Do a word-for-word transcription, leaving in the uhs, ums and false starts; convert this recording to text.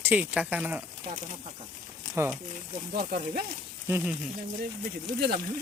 ঠিক, টাকা না। টাকা না ফাঁকা। হ্যাঁ। তো যখন দরকার হবে হুম হুম হুম। বেশি দেবো, যে দাম হবে।